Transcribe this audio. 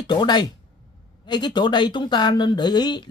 Chỗ đây, ngay cái chỗ đây chúng ta nên để ý.